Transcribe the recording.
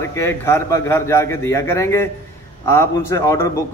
के घर ब घर जाके दिया करेंगे। आप उनसे ऑर्डर बुक।